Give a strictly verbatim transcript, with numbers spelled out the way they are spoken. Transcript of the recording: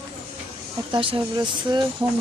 Arkadaşlar, burası Home.